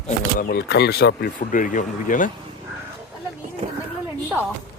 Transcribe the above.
അങ്ങനെ നമ്മൾ കള്ള് ഷാപ്പിൽ ഫുഡ് കഴിക്കാൻ വന്നിരിക്കുകയാണ്. അല്ല, മീൻ എന്തെങ്കിലും ഉണ്ടോ?